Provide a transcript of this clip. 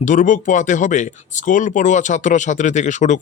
দুর্ভোগ পোহাতে হবে স্কুল পড়ুয়া ছাত্রছাত্রী থেকে শুরু।